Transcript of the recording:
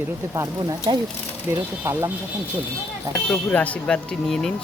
বেরোতে পারবো না, যাই হোক বেরোতে পারলাম যখন, চলুন প্রভুর আশীর্বাদটি নিয়ে নিন।